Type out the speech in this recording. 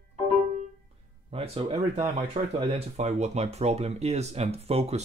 Right, so every time I try to identify what my problem is and focus